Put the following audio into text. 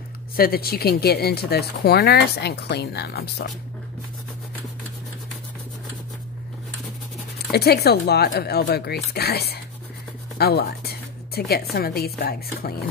So that you can get into those corners and clean them. I'm sorry. It takes a lot of elbow grease, guys. A lot to get some of these bags clean.